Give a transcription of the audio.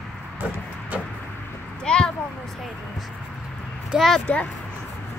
Dab on those haters. Dab, dab.